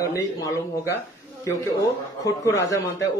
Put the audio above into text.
नहीं मालूम होगा, क्योंकि वो खुद को राजा मानता है।